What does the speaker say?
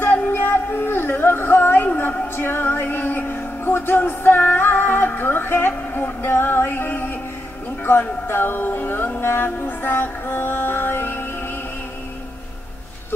Sơn Nhất lửa khói ngập trời, khu thương xá cửa khép cuộc đời, những con tàu ngơ ngác ra khơi.